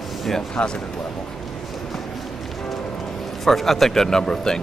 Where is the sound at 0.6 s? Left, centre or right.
Left.